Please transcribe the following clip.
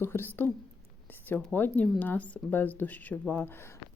Христу! Сьогодні в нас бездощова.